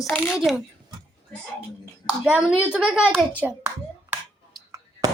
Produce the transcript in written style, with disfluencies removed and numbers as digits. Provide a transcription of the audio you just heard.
Sen ne diyorsun? Ben bunu YouTube'a kaydedeceğim.